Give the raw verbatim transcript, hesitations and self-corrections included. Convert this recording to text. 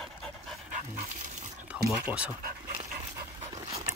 더 먹어서.